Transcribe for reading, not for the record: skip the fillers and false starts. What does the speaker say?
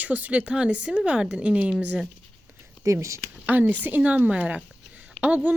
Fasulye tanesi mi verdin ineğimize?" demiş annesi inanmayarak. Ama.